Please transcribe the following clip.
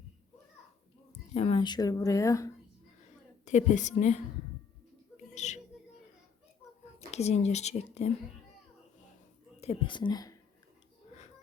Hemen şöyle buraya tepesini 1 2 zincir çektim. Tepesine.